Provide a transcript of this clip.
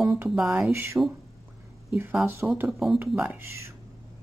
Ponto baixo e faço outro ponto baixo.